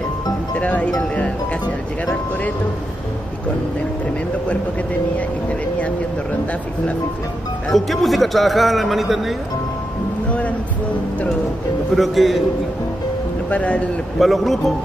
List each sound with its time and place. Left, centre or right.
0.6 s speech: left
7.7 s a man's voice: centre
11.9 s a man's voice: centre
13.5 s speech: left
14.2 s a man's voice: centre